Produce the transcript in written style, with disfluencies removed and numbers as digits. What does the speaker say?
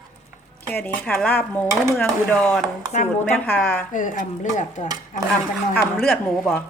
แค่นี้ค่ะ ลาบหมูเมืองอุดร สูตรแม่พา เอออำเลือดตัวอำเลือดกันหน่อย อำเลือดหมูบ่